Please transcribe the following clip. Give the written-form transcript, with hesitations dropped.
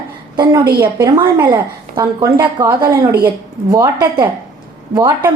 தன்னுடைய பெருமாள் மேல தான் கொண்ட காதலனுடைய வாட்டம்.